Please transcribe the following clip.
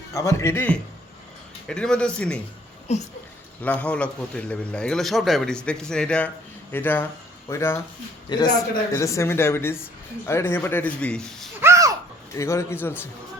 আবার এটির মধ্যেও চিনি। লা হাওলা কুওয়াতা ইল্লা বিল্লাহ। এগুলো সব ডায়াবেটিস দেখতেছেন, এটা এটা ওইটা, এটা এটা সেমি ডায়াবেটিস, আর এটা হেপাটাইটিস বি। এই ঘরে কি চলছে?